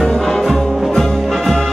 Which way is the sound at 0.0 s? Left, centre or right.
Centre.